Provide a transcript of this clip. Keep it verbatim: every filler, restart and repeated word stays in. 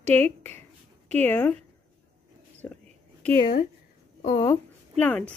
Take care sorry care of plants.